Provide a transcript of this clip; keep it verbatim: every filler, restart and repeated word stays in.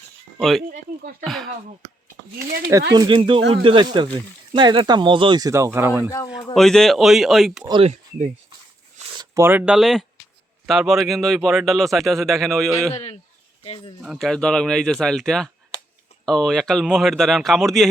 ওই এখন কষ্ট খাবো। এখন কিন্তু উঠতে যাইতেছে না, এটা একটা মজা হয়েছে, তাও খারাপ হয় না। ওই যে ওই ওই ওরে দেখ পরের ডালে, তারপরে কিন্তু ওই পরের ডালেও চাইতেছে, দেখেন ওই ওই ক্যাশ ধরা লাগবে না, এই যে চাইলটা ও একাল মোহের দ্বারা এখন কামড় দিয়ে।